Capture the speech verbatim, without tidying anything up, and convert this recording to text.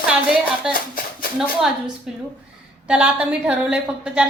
साधे आता नको हा ज्यूस पिलू. त्याला आता मी ठरवलंय फक्त चार.